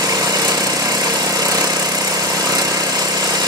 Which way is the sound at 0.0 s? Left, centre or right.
Right.